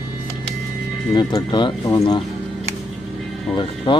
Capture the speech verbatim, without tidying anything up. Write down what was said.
Не така вона легка.